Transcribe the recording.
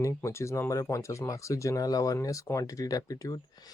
25 নম্বরে 50 মার্কসের general awareness, quantitative aptitude.